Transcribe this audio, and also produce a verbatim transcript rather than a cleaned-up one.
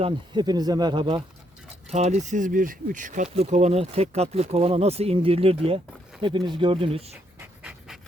Hepinize merhaba. Talihsiz bir üç katlı kovanı tek katlı kovana nasıl indirilir diye hepiniz gördünüz.